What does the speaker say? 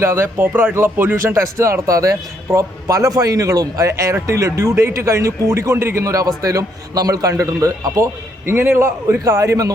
പ്രോപ്പറായിട്ടുള്ള pollution test നടത്താതെ പല ഫൈനുകളും ഇരട്ടിയിൽ ഡ്യൂ ഡേറ്റ് കഴിഞ്ഞ് കൂടിക്കൊണ്ടിരിക്കുന്ന ഒരു അവസ്ഥയിലും നമ്മൾ കണ്ടിട്ടുണ്ട്. അപ്പോൾ ഇങ്ങനെയുള്ള ഒരു കാര്യമെന്ന്.